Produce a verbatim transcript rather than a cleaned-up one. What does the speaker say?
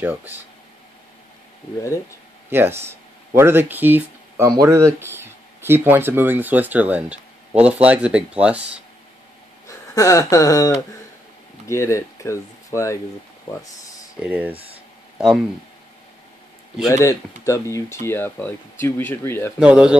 Jokes. Reddit? Yes. What are the key um what are the key points of moving to Switzerland? Well, the flag's a big plus. Get it, because the flag is a plus. It is. Um, you should- Reddit W T F. I like, dude, we should read F. No, those are.